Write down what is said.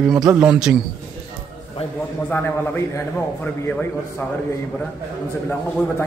मतलब लॉन्चिंग। भाई बहुत मज़ा आने वाला भाई, एंड में ऑफर भी है भाई, और सागर भी यहीं पर है, उनसे मिलाऊंगा, वो भी बताएंगे।